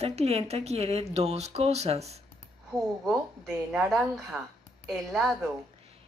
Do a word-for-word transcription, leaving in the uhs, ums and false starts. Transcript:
Esta clienta quiere dos cosas. Jugo de naranja, helado.